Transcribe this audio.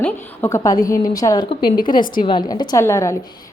ఒక 15 నిమిషాల వరకు పిండికి రెస్ట్ ఇవ్వాలి, అంటే చల్లారాలి.